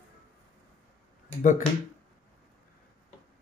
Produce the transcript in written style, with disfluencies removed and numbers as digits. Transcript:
Bakın.